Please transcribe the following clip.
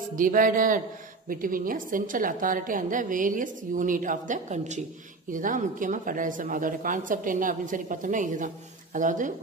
Divided between a central authority and the various unit of the country. இதுதான் முக்கியமாக federalism. அதோட concept என்ன அப்படின்னு சொல்லி பார்த்தோம்னா இதுதான். அதாவது.